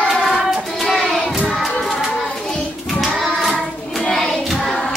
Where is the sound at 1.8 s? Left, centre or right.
Centre.